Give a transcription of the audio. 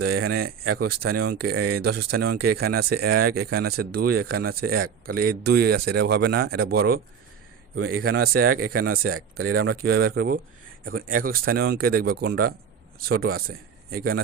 তো এখানে একক স্থানীয় অঙ্কে, এই দশক স্থানীয় অঙ্কে এখানে আছে 1, এখানে আছে 2, এখানে আছে 1। তাহলে এই 2 আছে, এটা হবে না, এটা বড়। এবং এখানে আছে 1, এখানে আছে 1। তাহলে এটা আমরা কীভাবে বের করবো? এখন একক স্থানীয় অঙ্কে দেখবো কোনটা ছোট আছে। এখানে।